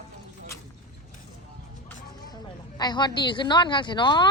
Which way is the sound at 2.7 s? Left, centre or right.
Centre.